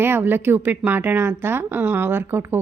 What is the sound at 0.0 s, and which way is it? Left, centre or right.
A woman's voice, right.